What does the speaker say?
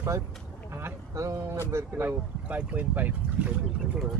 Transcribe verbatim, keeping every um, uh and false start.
Five? Ha? Anong number kinuha mo? five point five. Ito na.